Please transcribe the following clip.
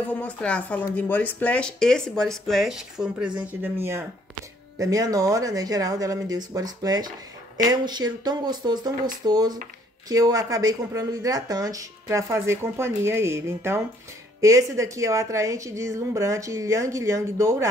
Eu vou mostrar, falando em Body Splash, esse Body Splash, que foi um presente da minha nora, né, Geralda, ela me deu esse Body Splash. É um cheiro tão gostoso, tão gostoso, que eu acabei comprando o hidratante para fazer companhia a ele. Então, esse daqui é o atraente deslumbrante Ylang Ylang.